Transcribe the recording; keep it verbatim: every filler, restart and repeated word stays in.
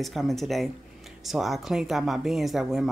Coming today. So I cleaned out my bins that were in my